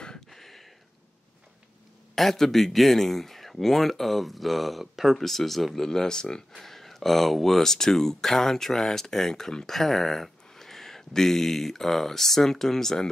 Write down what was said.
At the beginning, one of the purposes of the lesson was to contrast and compare the symptoms and